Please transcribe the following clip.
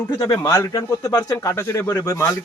উঠে যাবে, মাল রিটার্ন করতে পারছেন, কাটাছেড়ে মাল।